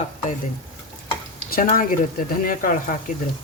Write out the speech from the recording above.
ಹಾಕ್ತಾಯಿದ್ದೀನಿ. ಚೆನ್ನಾಗಿರುತ್ತೆ ಧನಿಯಾ ಕಾಳು ಹಾಕಿದರೆ.